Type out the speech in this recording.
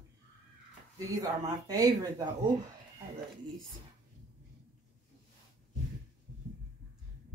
These are my favorite though. Ooh, I love these.